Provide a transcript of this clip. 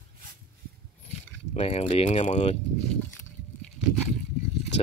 Này hàng điện nha mọi người.